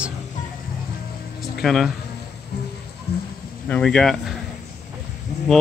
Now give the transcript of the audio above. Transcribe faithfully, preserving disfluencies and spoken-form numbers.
Just kinda, and we got